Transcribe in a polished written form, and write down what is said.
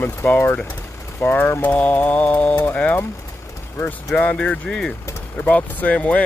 Cummins powered Farmall M versus John Deere G. They're about the same weight.